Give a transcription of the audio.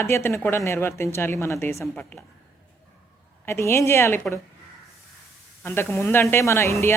బాధ్యతని కూడా నిర్వర్తించాలి మన దేశం పట్ల. అయితే ఏం చేయాలి ఇప్పుడు? అంతకు ముందంటే మన ఇండియా.